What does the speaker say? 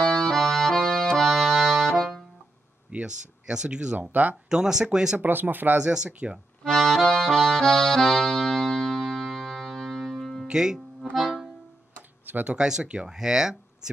Essa divisão, tá? Então, na sequência, a próxima frase é essa aqui, ó. Ok? Você vai tocar isso aqui, ó. Ré, você